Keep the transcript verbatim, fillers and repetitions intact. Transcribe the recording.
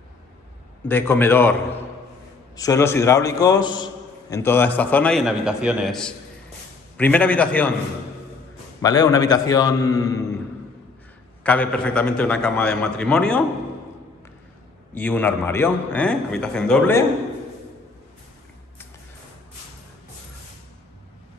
De comedor. Suelos hidráulicos en toda esta zona y en habitaciones. Primera habitación, ¿vale? Una habitación cabe perfectamente una cama de matrimonio y un armario, ¿eh? Habitación doble.